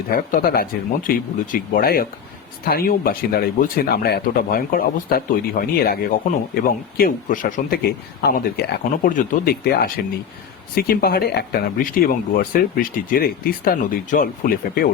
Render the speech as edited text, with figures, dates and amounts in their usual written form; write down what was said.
বিধায়ক তথা রাজ্যের মন্ত্রী বুলুচিক বড়ায়ক। স্থানীয় বাসিন্দারাই বলছেন, আমরা এতটা ভয়ঙ্কর অবস্থা তৈরি হয়নি এর আগে কখনো এবং কেউ প্রশাসন থেকে আমাদেরকে এখনো পর্যন্ত দেখতে আসেননি। সিকিম পাহাড়ে একটানা বৃষ্টি এবং ডুয়ার্সের বৃষ্টির জেরে তিস্তা নদীর জল ফুলে ফেঁপে।